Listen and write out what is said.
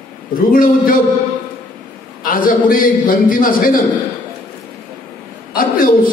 रुग्ण उद्योग आज कुनै गन्तीमा छैनन्। अन्य।